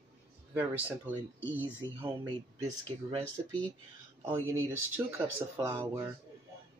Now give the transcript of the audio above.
Very simple and easy homemade biscuit recipe. All you need is 2 cups of flour,